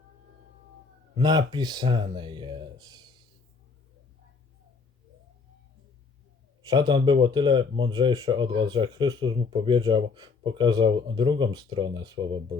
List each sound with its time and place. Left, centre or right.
1.1 s speech: centre
6.7 s speech: centre